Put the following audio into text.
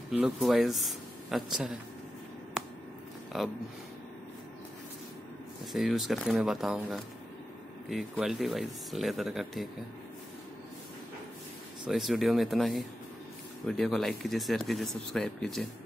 Look wise अच्छा है। अब इसे यूज़ करके मैं बताऊंगा कि quality wise leather का ठीक है। सो इस वीडियो में इतना ही। वीडियो को लाइक कीजिए, शेयर कीजिए, सब्सक्राइब कीजिए।